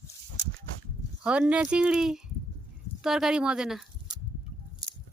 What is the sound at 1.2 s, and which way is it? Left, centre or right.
Speech, centre.